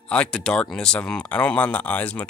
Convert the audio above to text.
I like the darkness of them. I don't mind the eyes much.